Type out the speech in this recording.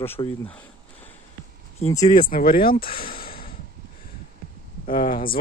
Хорошо видно. Интересный вариант.